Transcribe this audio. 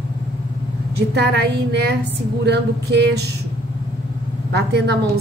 De estar aí, né, segurando o queixo, batendo a mãozinha.